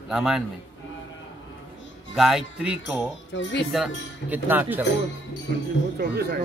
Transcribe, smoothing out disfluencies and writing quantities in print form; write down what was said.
रामायण में गायत्री को कितना कितना अक्षर है? 24 है।